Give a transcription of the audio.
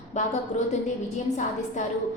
బాగా గ్రోత్ ఉంది, విజయం సాధిస్తారు.